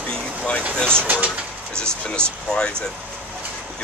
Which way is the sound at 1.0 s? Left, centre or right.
Right.